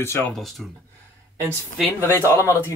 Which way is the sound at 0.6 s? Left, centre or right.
Centre.